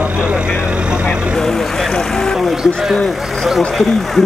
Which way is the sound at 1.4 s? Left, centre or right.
Centre.